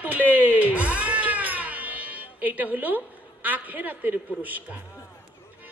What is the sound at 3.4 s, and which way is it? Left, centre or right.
A man's voice, right.